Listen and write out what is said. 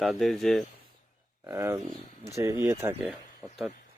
তাদের যে ইয়ে থাকে, অর্থাৎ।